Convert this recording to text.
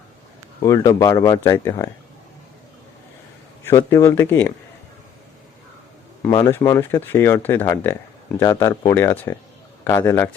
উল্টো বারবার চাইতে হয়। সত্যি বলতে কি, মানুষ মানুষকে সেই অর্থেই ধার দেয় যা তার পড়ে আছে, কাজে লাগছে।